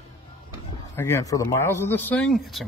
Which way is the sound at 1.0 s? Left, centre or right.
Centre.